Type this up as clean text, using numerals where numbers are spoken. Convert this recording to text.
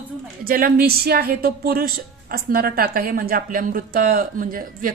ज्याला मिशी आहे तो पुरुष असणारा टाक आहे, म्हणजे आपल्या मृत म्हणजे.